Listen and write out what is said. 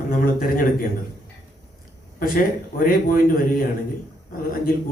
നമ്മൾ തിരഞ്ഞെടുക്കേണ്ടത്. പക്ഷേ ഒരേ പോയിന്റ് വരികയാണെങ്കിൽ അത് 5-ൽ.